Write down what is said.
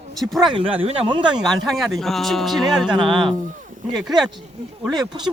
지푸라기를 넣어야 돼. 왜냐면 엉덩이가 안 상해야 되니까 푹신푹신해야 되잖아. 이게 그래야 원래 푹신.